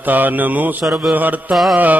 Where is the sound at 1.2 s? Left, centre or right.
Right.